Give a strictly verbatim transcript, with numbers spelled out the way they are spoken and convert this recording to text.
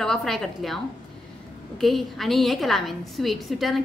रवा फ्राय करतलें हांव. ओके, आनी हें केलां हांवें स्वीट स्विटान.